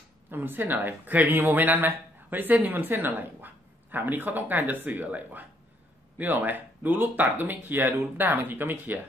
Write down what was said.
มันเส้นอะไร เคยมี moment นั้นไหมเฮ้ยเส้นนี้มันเส้นอะไรวะถามวันนี้เขาต้องการจะสื่ออะไรวะ นึกออกไหมดูรูปตัดก็ไม่เคลียร์ดูรูปหน้าบางทีก็ไม่เคลียร์